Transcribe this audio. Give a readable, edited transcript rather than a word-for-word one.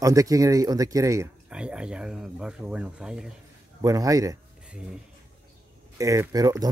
¿Dónde quiere ir? Allá al barrio Buenos Aires. ¿Buenos Aires? Sí. Pero,